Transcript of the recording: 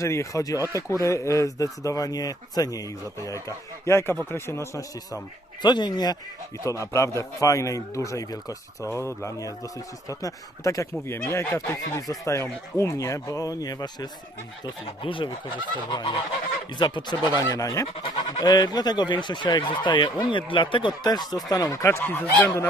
Jeżeli chodzi o te kury, zdecydowanie cenię ich za te jajka. Jajka w okresie nośności są codziennie i to naprawdę fajnej, dużej wielkości, co dla mnie jest dosyć istotne. Bo tak jak mówiłem, jajka w tej chwili zostają u mnie, ponieważ jest ich dosyć duże wykorzystywanie i zapotrzebowanie na nie. Dlatego większość jajek zostaje u mnie, dlatego też zostaną kaczki ze względu na